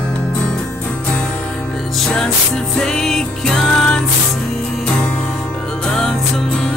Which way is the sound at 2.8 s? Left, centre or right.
Centre.